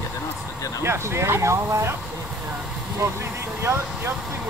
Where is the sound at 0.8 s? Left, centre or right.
Right.